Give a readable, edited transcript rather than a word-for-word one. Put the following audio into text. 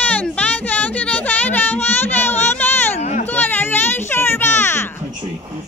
把抢去的财产还给我们，做点人事儿吧。